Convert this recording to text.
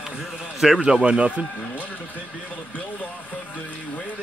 Sabres up 1-0.